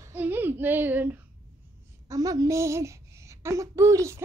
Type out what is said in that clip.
I'm a man. I'm a man. I'm a booty.